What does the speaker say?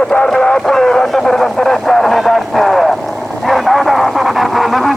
சார்பு ஆப்பூர் ரெண்டு முருகன் துணை சார்பு காட்சி. இரண்டாவதாக வந்து கொண்டிருக்கிற.